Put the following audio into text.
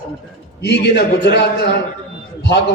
ಈಗಿನ ಗುಜರಾತ್ ಭಾಗ.